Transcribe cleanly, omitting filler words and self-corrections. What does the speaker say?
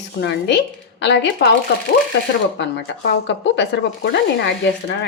తీసుకున్నాను అండి. అలాగే పావు కప్పు పెసరపప్పు అనమాట. పావు కప్పు పెసరపప్పు కూడా నేను యాడ్ చేస్తున్నాను.